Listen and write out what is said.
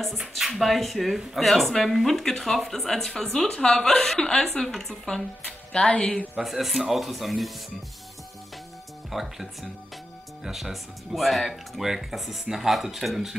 Das ist Speichel, der aus meinem Mund getropft ist, als ich versucht habe, einen Eiswürfel zu fangen. Geil. Was essen Autos am liebsten? Parkplätzchen. Ja, scheiße. Wack. Wack. Das ist eine harte Challenge.